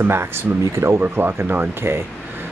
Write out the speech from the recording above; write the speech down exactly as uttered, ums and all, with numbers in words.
The maximum you can overclock a non-K.